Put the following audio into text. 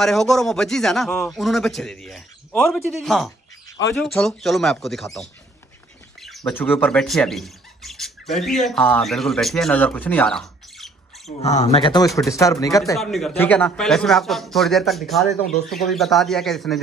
अरे होगोरोमो बच्चीज है ना, हाँ। उन्होंने बच्चे दे दिए हैं। और बच्चे दे दिए? हाँ। आ जाओ। चलो चलो मैं आपको दिखाता हूँ। बच्चों के ऊपर बैठी है अभी। बैठी है? हाँ बिल्कुल बैठी है, नजर कुछ नहीं आ रहा। हाँ मैं कहता हूँ इसको डिस्टर्ब नहीं करते, ठीक है ना। वैसे मैं आपको थोड़ी देर तक दिखा देता हूँ, दोस्तों को भी बता दिया कि इसने।